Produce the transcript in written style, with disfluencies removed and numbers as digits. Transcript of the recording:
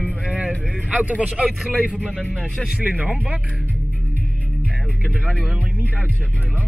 De auto was uitgeleverd met een 6-cilinder handbak. Ik kan de radio helemaal niet uitzetten helaas.